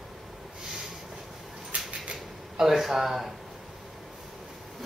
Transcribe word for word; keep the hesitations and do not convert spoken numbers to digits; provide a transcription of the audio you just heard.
เอาเลยค่ะ